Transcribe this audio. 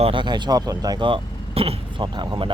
ถ้าใครชอบสนใจก็ สอบถามเข้ามาได้